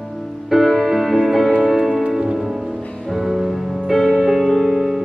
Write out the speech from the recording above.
(no speech)